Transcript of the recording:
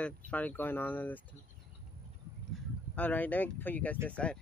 Probably going on at this time. Alright, let me put you guys this side.